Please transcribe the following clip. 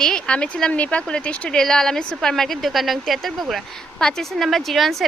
আমি ছিলাম Nipa, কুলতিষ্ঠ railway আলামী super market, দোকান নং 73, বগুড়া। পাঁচের নাম্বার 01।